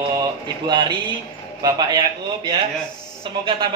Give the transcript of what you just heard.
Ibu Ari, Bapak Yakub ya. Semoga tambah.